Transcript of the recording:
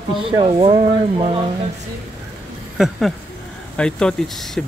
Shawarma. I thought it's